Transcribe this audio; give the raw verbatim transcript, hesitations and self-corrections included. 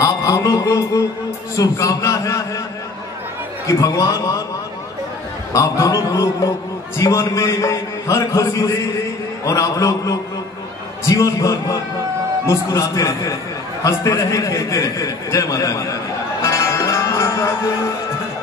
आप दोनों को शुभकामना है कि भगवान आप दोनों को जीवन में हर खुशी दे और आप लोग जीवन भर मुस्कुराते रहे, हंसते रहे, खेलते रहे। जय माता दी।